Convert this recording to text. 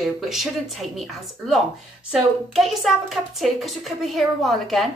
Which shouldn't take me as long. So get yourself a cup of tea because we could be here a while again.